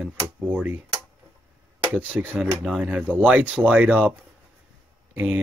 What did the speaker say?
For 40. Got 600, 900. The lights light up, and